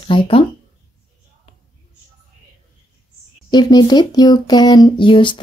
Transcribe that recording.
icon. If needed, you can use